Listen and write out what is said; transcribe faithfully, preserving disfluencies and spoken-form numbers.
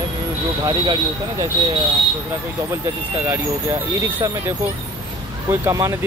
जो भारी गाड़ी होता है ना, जैसे दूसरा कोई डबल चेचिस का गाड़ी हो गया, ई रिक्शा में देखो कोई कमाने।